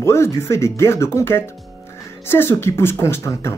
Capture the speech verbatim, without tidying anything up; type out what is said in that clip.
Du fait des guerres de conquête. C'est ce qui pousse Constantin.